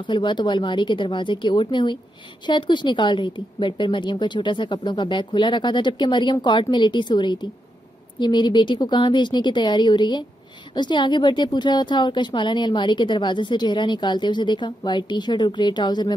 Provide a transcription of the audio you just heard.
दाखिल हुआ तो वो अलमारी के दरवाजे की ओट में हुई, शायद कुछ निकाल रही थी। बेड पर मरियम का छोटा सा कपड़ों का बैग खुला रखा था, जबकि मरियम कॉट में लेटी सो रही थी। ये मेरी बेटी को कहाँ भेजने की तैयारी हो रही है? उसने आगे बढ़ते पूछा था और कशमाला ने अलमारी के दरवाजे से चेहरा निकालते उसे देखा। White T shirt और ग्रे ट्राउजर में।